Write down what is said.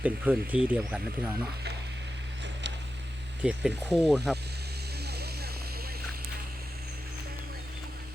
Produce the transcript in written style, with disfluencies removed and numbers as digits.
เป็นพื้นที่เดียวกันนะพี่น้องเนาะ ที่เป็นคู่นะครับ